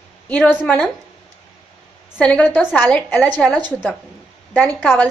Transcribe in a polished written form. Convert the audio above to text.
ఈరోజు మనం శనగలతో సాలెడ్ ఎలా చేయాలో చూద్దాం. దానికి కావాల్సిన